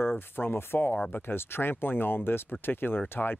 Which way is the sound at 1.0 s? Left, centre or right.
Left.